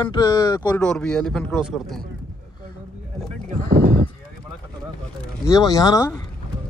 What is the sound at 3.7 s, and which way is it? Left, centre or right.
Horse, right.